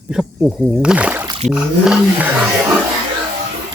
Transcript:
นี่ครับโอ้โห